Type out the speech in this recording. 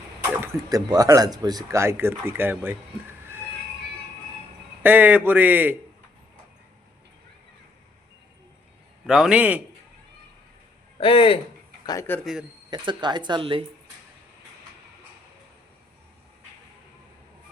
त्या बघ, त्या बाळाच पैसे काय करते काय बाई. ए पुरे ब्राउनी, ए काय करते रे? याचं काय चाललंय?